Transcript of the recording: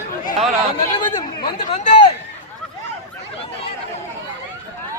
మంది మంది.